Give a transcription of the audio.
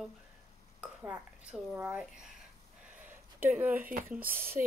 Cracked, alright. Don't know if you can see.